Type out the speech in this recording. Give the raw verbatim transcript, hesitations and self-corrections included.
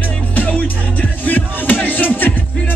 مساوي، تحت فينا ما يشرب، تحت فينا.